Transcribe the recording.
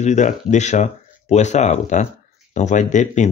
deixar por essa água, tá? Então vai depender.